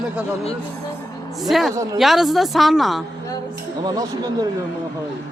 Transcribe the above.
Ne kazanırız? Sen, yarısı da sana. Ama nasıl göndereceğim bana parayı?